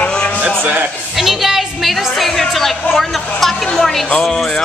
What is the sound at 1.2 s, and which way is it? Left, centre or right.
A woman's voice, centre.